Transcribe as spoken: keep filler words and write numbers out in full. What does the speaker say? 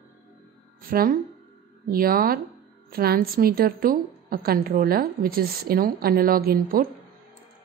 from your transmitter to a controller, which is you know analog input.